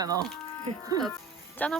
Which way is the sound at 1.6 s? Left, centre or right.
Centre.